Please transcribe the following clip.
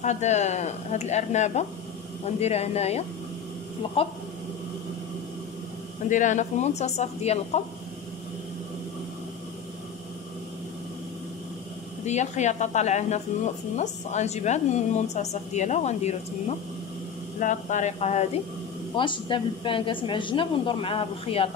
هاد الارنبه غنديرها هنايا في القب، غنديرها هنا في المنتصف ديال القب. هذه هي الخياطة طالعه هنا في النص، غنجيب هاد المنتصف ديالها وغنديرو تما على هاد الطريقة هذه، وغنشدها بالبانكات مع الجناب وندور معاها بالخياطه.